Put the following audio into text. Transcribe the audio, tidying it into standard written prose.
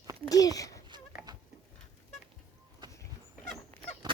Gir.